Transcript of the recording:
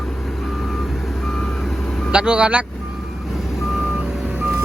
รักดูครับรัก